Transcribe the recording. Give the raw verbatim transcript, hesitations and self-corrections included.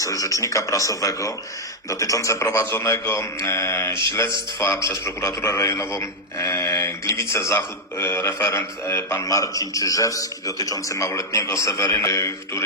Rzecznika prasowego dotyczące prowadzonego e, śledztwa przez prokuraturę rejonową e, Gliwice Zachód, e, referent e, pan Marcin Czyżewski, dotyczący małoletniego Seweryna, e, który